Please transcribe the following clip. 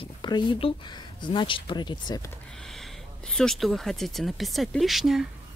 Про еду, значит про рецепт. Все, что вы хотите написать лишнее,